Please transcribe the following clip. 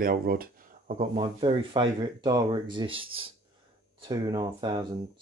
Old rod. I've got my very favourite Daiwa Exist 2500.